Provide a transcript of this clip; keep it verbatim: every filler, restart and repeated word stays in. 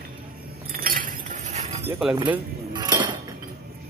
Ya kalau bener.